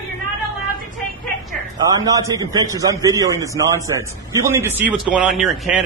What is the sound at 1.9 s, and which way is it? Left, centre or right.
A man's voice, centre.